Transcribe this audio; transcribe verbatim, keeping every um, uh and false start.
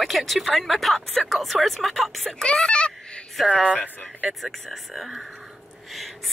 Why can't you find my popsicles? Where's my popsicles? So it's excessive. It's excessive.